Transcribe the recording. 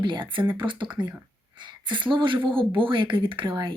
Біблія – це не просто книга. Це слово живого Бога, яке відкриває.